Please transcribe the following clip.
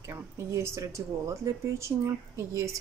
Есть радиола для печени, есть